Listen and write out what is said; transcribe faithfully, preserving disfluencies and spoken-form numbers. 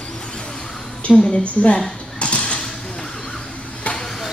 Two minutes left.